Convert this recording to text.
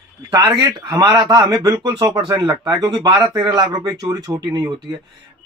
Target हमारा था, हमें बिल्कुल 100% लगता है, क्योंकि 12-13 लाख रुपए की चोरी छोटी नहीं होती है।